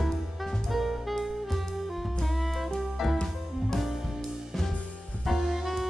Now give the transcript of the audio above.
(no speech)